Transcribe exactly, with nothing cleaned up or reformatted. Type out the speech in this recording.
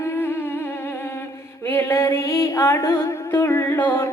വിളറി അടുത്തുള്ളോർ.